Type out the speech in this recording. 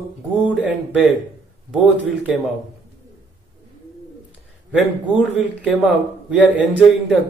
Good and bad both will come out. When good will come out, we are enjoying the